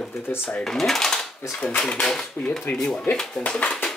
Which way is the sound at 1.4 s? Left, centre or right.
Left.